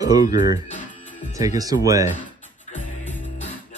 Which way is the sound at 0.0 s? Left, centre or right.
Centre.